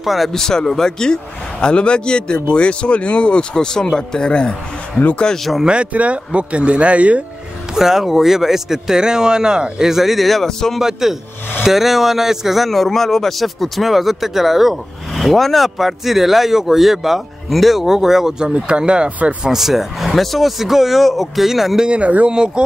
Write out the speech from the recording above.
Mpa na biso alobaki ete boye: soki olingi kosomba terrain, luka géomètre, bokende na ye mpona koyeba est-ce terrain wana ezali deja basomba te, terrain wana est-ce eza normal oyo bachef coutumier bazotekela yo wana. À partir de là, yo koyeba nde okoki koya kozwa mikanda ya affaire foncière. Mais soko sikoyo okei na ndenge na yo moko.